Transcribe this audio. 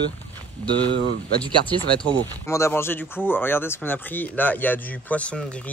du quartier, ça va être trop beau. Commande à manger du coup, regardez ce qu'on a pris. Là, il y a du poisson grillé.